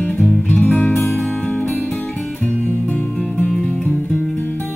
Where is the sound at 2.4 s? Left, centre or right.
Left.